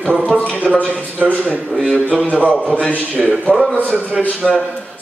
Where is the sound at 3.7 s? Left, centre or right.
Left.